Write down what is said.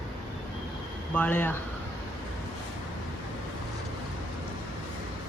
बाळ्या.